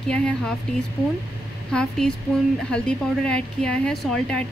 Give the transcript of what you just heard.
किया है half teaspoon हल्दी पाउडर ऐड किया है, सॉल्ट ऐड।